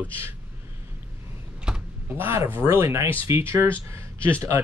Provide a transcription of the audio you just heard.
A lot of really nice features, just a